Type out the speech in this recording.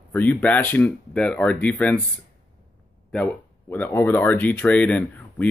For you bashing that our defense that over the RG trade and